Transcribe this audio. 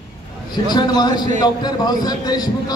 शिक्षण महर्षी डॉक्टर भाऊसाहेब देशमुख.